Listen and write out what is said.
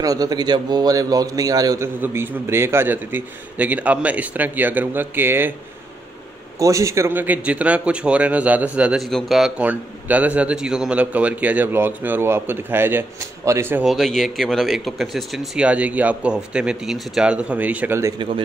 होता था कि जब वो वाले व्लॉग्स नहीं आ रहे होते थे तो बीच में ब्रेक आ जाती थी, लेकिन अब मैं इस तरह किया करूँगा कि कोशिश करूँगा कि जितना कुछ हो रहा है ना, ज़्यादा से ज़्यादा चीज़ों को मतलब कवर किया जाए व्लॉग्स में और वो आपको दिखाया जाए। और इससे होगा ये कि मतलब एक तो कंसिस्टेंसी आ जाएगी, आपको हफ्ते में 3 से 4 दफ़ा मेरी शक्ल देखने को मिल।